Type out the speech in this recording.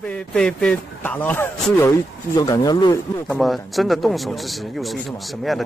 被打了，是有一种感觉。那么真的动手之时，又是一种什么样的？